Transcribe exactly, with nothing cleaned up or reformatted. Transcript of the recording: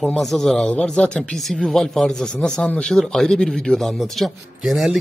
Performansa zararı var. Zaten P C V valve arızası nasıl anlaşılır ayrı bir videoda anlatacağım. Genellikle